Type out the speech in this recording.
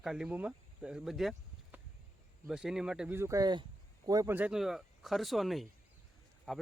આખા લીંબુમાં બધે. બસ એની માટે બીજું કાંઈ કોઈ પણ જાતનો ખર્ચો નહીં. આપણે.